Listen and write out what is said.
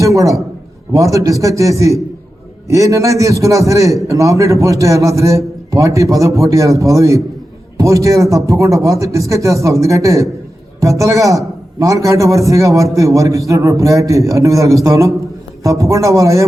కూడా వారితో డిస్కస్ చేసి ఏ నిర్ణయం తీసుకున్నా సరే, నామినేటెడ్ పోస్ట్ అయినా సరే, పార్టీ పదవి పోటీ అయినా పదవి పోస్ట్ అయినా తప్పకుండా వారితో డిస్కస్ చేస్తాం. ఎందుకంటే పెద్దలుగా నాన్ కాంట్రవర్సీగా వారికి ఇచ్చినటువంటి ప్రయారిటీ అన్ని విధాలుగా ఇస్తాను. తప్పకుండా వారు.